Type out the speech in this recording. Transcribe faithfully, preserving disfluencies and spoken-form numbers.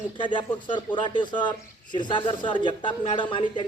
मुख्याध्यापक sir Porate sir, Kshirsagar sir, Jagtap madam आणि त्यांच्या.